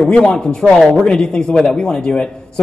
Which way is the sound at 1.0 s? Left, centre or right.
Centre.